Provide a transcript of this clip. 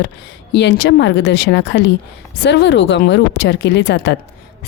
यांच्या मार्गदर्शनाखाली सर्व रोगांवर उपचार केले जातात.